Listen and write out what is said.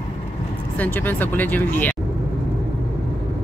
Să începem să culegem vie.